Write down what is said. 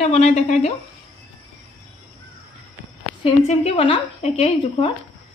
বনাই দেখাই দিওঁ। চেম চেমকৈ বনাম, একেই জোখৰ।